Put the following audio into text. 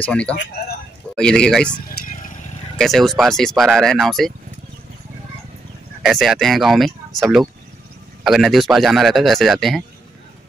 सोने का। और ये देखिए गाइस कैसे उस पार से इस पार आ रहा है नाव से। ऐसे आते हैं गांव में सब लोग, अगर नदी उस पार जाना रहता है तो ऐसे जाते हैं।